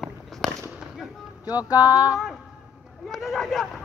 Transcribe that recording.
चौका।